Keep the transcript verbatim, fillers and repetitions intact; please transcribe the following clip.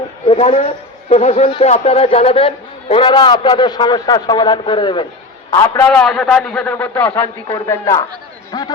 এখানে প্রশাসনকে আপনারা জানাবেন, ওনারা আপনাদের সমস্যার সমাধান করে দেবেন। আপনারা অযথা নিজেদের মধ্যে অশান্তি করবেন না।